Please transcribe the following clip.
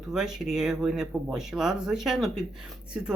Ввечері я його і не побачила. А звичайно, під світло.